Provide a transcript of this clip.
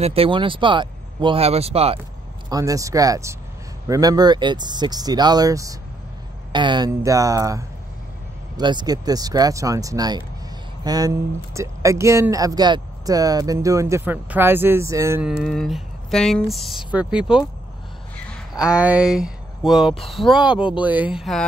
If they want a spot, we'll have a spot on this scratch. Remember, it's $60, and let's get this scratch on tonight. And again, I've got been doing different prizes and things for people. I will probably have